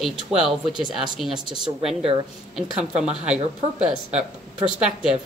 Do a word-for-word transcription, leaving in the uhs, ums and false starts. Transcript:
A twelve, which is asking us to surrender and come from a higher purpose, uh, perspective.